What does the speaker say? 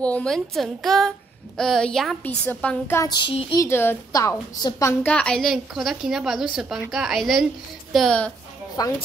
我们整个亚庇 Sepanggar 区域的岛 Sepanggar Island，Kota Kinabalu Sepanggar Island 的房。